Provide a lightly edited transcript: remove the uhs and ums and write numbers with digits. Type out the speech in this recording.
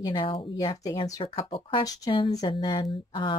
You have to answer a couple questions, and then